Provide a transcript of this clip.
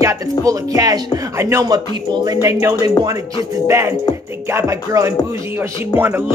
Yacht that's full of cash. I know my people and they know they want it just as bad. They got my girl ain't bougie or she'd wanna.